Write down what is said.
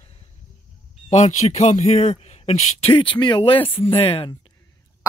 Why don't you come here and teach me a lesson then?